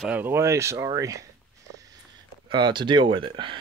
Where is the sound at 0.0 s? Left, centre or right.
Centre.